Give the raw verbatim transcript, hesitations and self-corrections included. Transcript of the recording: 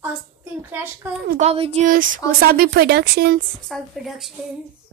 Austin Kleshka, Guava Juice, Wasabi Productions. Wasabi Productions.